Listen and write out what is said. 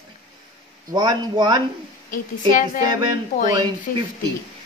1187.50.